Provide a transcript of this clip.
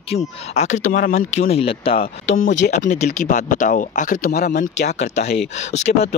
क्यों, आखिर तुम्हारा मन क्यों नहीं लगता? तुम मुझे अपने दिल की बात बताओ, आखिर तुम्हारा मन क्या करता है? उसके बाद।